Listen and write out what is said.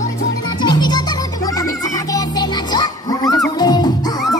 छोड़ नाचो, व्यक्तिगत नोट मोटा मिर्चा खा के ऐसे नाचो। आजा छोरे।